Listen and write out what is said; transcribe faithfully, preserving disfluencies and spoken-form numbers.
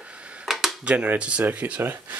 Generator circuit, sorry.